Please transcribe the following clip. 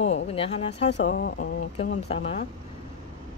그냥 하나 사서 경험 삼아.